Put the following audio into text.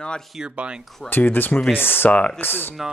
Not here buying crack. Dude, this movie sucks. This is not.